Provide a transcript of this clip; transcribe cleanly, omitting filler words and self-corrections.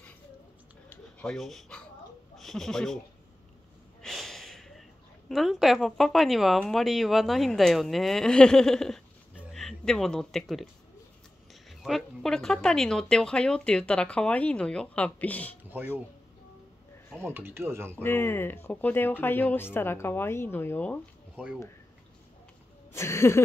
おはよう。おはよう。なんかやっぱパパにはあんまり言わないんだよね。でも乗ってくる。これ肩に乗っておはようって言ったら可愛いのよ、ハッピー。おはよう。ママの時言ってたじゃんかよ。ねえ、ここでおはようしたら可愛いのよ。おはよう。